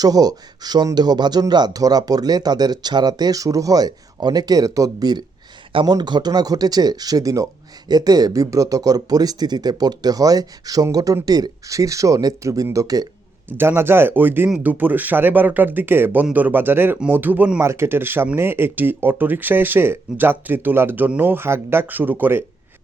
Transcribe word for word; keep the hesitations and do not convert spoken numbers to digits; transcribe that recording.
সহ সন্দেহভাজনরা ধরা পড়লে তাদের ছাড়াতে শুরু হয় অনেকের তদবির। এমন ঘটনা ঘটেছে সেদিনও। এতে বিব্রতকর পরিস্থিতিতে পড়তে হয় সংগঠনটির শীর্ষ নেতৃবৃন্দকে। জানা যায়, ওই দিন দুপুর সাড়ে বারোটার দিকে বন্দরবাজারের মধুবন মার্কেটের সামনে একটি অটোরিকশা এসে যাত্রী তোলার জন্য হাঁকডাক শুরু করে।